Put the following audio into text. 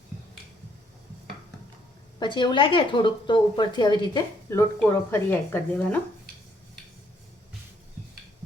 પછી એવું લાગે થોડુંક તો ઉપરથી આવી રીતે લોટ કોરો ફરી એડ કરી દેવાનો.